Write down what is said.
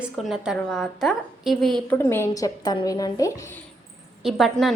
చేసుకున్న తర్వాత ఇవి ఇప్పుడు మెయిన్ చెప్తాను వినండి. ఈ బటన్.